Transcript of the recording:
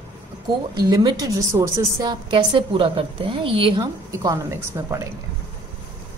को limited resources से आप कैसे पूरा करते हैं, ये हम इकोनॉमिक्स में पढ़ेंगे।